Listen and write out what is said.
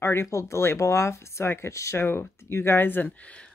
Already pulled the label off so I could show you guys, and